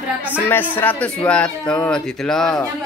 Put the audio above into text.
Smash 100 watt tuh didelok.